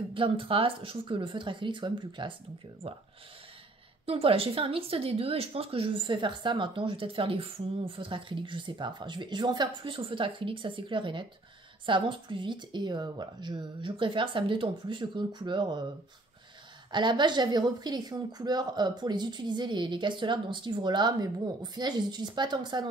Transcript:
Plein de traces. Je trouve que le feutre acrylique, c'est quand même plus classe. Donc voilà. Donc voilà, j'ai fait un mixte des deux et je pense que je vais faire ça maintenant. Je vais peut-être faire les fonds au feutre acrylique, je sais pas. Enfin, je vais en faire plus au feutre acrylique, ça c'est clair et net. Ça avance plus vite et voilà, je préfère, ça me détend plus le crayon de couleur. À la base, j'avais repris les crayons de couleur pour les utiliser, les Castle Art dans ce livre-là. Mais bon, au final, je les utilise pas tant que ça dans